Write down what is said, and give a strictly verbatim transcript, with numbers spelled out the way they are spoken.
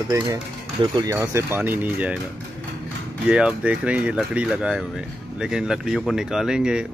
देंगे, बिल्कुल यहाँ से पानी नहीं जाएगा। ये आप देख रहे हैं ये लकड़ी लगाए हुए हैं, लेकिन लकड़ियों को निकालेंगे।